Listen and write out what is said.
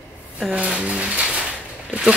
Er toch